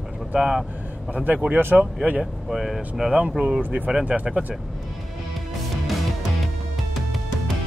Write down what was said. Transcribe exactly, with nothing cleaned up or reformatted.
Resulta bastante curioso y oye, pues nos da un plus diferente a este coche.